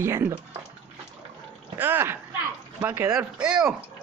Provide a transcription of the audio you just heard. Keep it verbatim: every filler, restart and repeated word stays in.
Yendo. ¡Ah! Va a quedar feo.